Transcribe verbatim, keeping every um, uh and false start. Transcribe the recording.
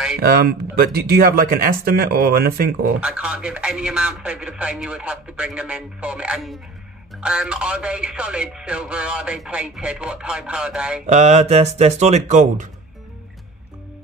Um, but do, do you have like an estimate or anything? Or I can't give any amounts over the phone. You would have to bring them in for me. And um, are they solid silver or are they plated? What type are they? Uh, they're, they're solid gold.